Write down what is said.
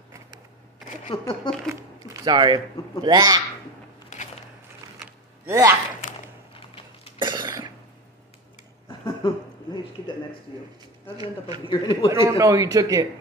Sorry. You should keep that next to you. How'd it end up over here anyway? I don't know. You took it.